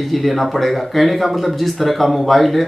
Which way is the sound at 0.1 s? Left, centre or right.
Centre.